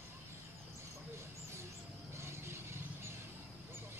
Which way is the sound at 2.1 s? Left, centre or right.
Right.